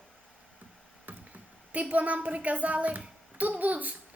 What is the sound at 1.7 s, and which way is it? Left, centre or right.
A woman's voice, right.